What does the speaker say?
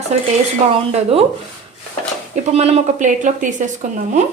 అసలు టేస్ట్ బాగుండదు. ఇప్పుడు మనం ఒక ప్లేట్లోకి తీసేసుకుందాము.